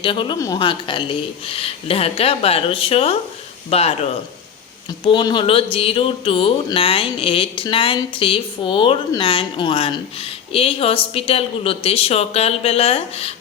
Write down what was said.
এটা হলো মহাখালী, ঢাকা 1212। ফোন হলো 029893491। এই হসপিটালগুলোতে সকালবেলা।